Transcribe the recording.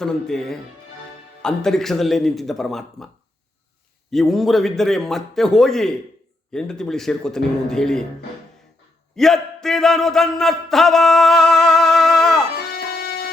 ಅಂತರಿಕ್ಷದಲ್ಲೇ ನಿಂತಿದ್ದ ಪರಮಾತ್ಮ. ಈ ಉಂಗುರವಿದ್ದರೆ ಮತ್ತೆ ಹೋಗಿ ಹೆಂಡತಿ ಬಳಿ ಸೇರ್ಕೋತಾನೆ ಇವನು ಅಂತ ಹೇಳಿ ಎತ್ತಿದನು ತನ್ನರ್ಥವ.